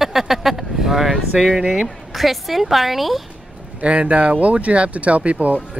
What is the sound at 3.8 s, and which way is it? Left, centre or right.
Speech, right.